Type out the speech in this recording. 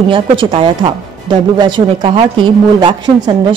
दुनिया को चेताया था। WHO ने कहा कि मूल वैक्सीन।